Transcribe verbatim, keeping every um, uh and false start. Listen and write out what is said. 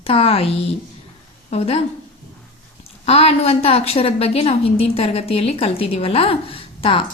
ತಾಯಿ, ಹೌದಾ? ಆ ಅನ್ನುವಂಥ ಅಕ್ಷರದ ಬಗ್ಗೆ ನಾವು ಹಿಂದಿನ ತರಗತಿಯಲ್ಲಿ ಕಲ್ತಿದ್ದೀವಲ್ಲ, ತಾ.